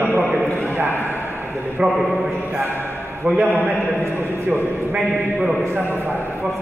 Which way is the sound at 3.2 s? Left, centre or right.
Right.